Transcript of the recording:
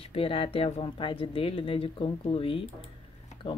Esperar até a vontade dele, né, de concluir.